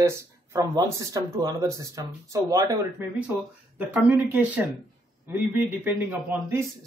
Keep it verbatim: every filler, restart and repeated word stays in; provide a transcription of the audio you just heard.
From one system to another system. So whatever it may be, so the communication will be depending upon this.